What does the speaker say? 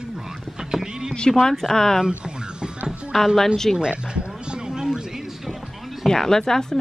She wants a lunging whip. Yeah, let's ask them.